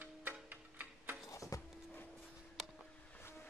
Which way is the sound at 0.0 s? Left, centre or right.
Right.